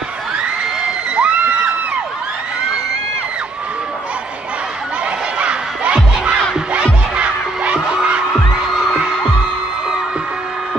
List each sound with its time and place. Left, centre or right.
1.1 s crowd: right
5.4 s crowd: right
6.7 s music: right
8.3 s music: centre
8.9 s music: right